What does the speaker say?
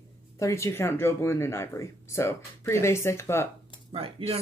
32 count Jobelan and ivory. So pretty basic, but... Right. You don't